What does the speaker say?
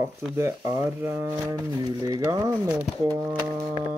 At det er Mewliga nå på.